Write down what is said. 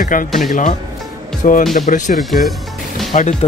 Connect பண்ணிக்கலாம். So இந்த brush இருக்குது. அடுத்தது.